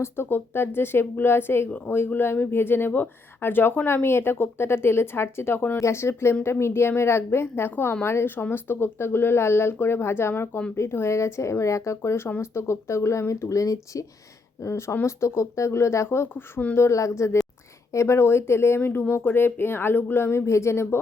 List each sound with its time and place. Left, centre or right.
0.3 s speech: left
16.0 s speech: left
16.3 s speech: left
16.7 s a woman's voice: left
17.9 s speech: left
18.8 s speech: left
20.5 s speech: left